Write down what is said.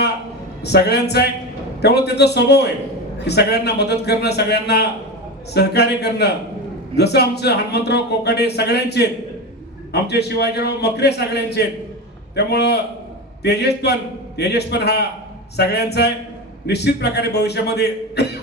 सगळ्यांचा आहे. त्यामुळे त्याचा स्वभाव आहे की सगळ्यांना मदत करणं, सगळ्यांना सहकार्य करणं. जसं आमचं हनुमंतराव कोकाटे सगळ्यांचे आहेत, आमचे शिवाजीराव मकरे सगळ्यांचे आहेत, त्यामुळं तेजस पण हा सगळ्यांचा आहे. निश्चित प्रकारे भविष्यामध्ये.